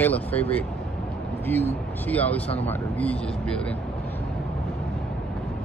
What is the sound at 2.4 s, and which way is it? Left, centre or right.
Speech, left.